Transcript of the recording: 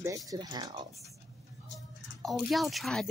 Back to the house. Oh, y'all tried.